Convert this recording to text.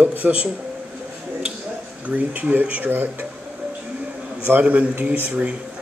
Milk thistle, green tea extract, vitamin D3.